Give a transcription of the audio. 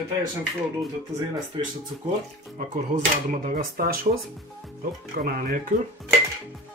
Teljesen feloldódott az élesztő és a cukor, akkor hozzáadom a dagasztáshoz, hopp, kanál nélkül.